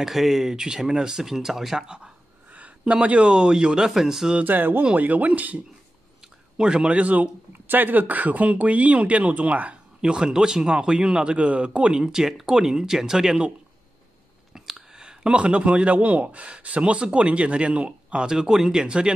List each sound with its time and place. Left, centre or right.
0.0 s a man's voice: centre
2.9 s a man's voice: right; by 4.3 s centre
4.5 s speech: right
6.6 s speech: centre
10.0 s a man's voice: centre
14.5 s speech: centre
18.3 s a man's voice: centre